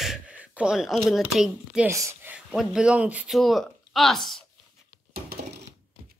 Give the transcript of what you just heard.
Come on, I'm gonna take this. What belongs to us.